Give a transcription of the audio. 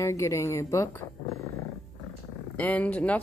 Getting a book. And nothing.